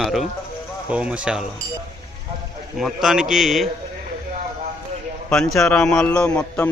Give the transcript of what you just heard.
హోమశాల. మొత్తానికి పంచారామాల్లో మొత్తం